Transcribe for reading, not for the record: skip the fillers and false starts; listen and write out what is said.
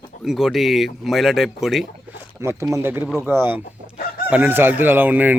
ఇంకోటి మైలా టైప్ కోడి. మొత్తం మన దగ్గర ఇప్పుడు ఒక 12 సాల్తీలు అలా ఉన్నాయండి.